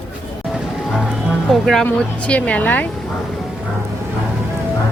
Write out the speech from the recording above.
Programme হচ্ছে মেলায়।